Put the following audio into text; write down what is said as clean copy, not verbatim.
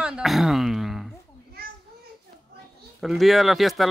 El día de la fiesta.